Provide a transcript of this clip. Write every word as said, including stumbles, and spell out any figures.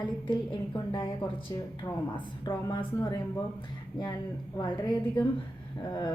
ബാല്യത്തിൽ എനിക്കുണ്ടായ കുറച്ച് ട്രോമാസ് ട്രോമാസ് എന്ന് പറയുമ്പോൾ ഞാൻ വളരെയധികം.